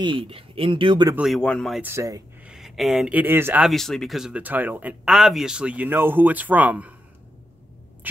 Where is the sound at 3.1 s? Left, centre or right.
Right.